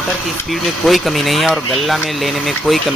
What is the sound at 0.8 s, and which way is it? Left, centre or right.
Speech, centre.